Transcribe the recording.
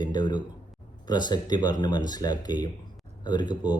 ഇതിന്റെ ഒരു പ്രസക്തി പറഞ്ഞ് മനസ്സിലാക്കുകയും അവർക്ക്.